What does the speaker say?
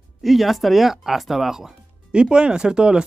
Y ya estaría hasta abajo. Y pueden hacer todos los